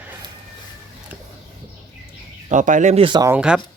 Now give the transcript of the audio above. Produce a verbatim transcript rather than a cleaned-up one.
ต่อไปเล่มที่สองครับ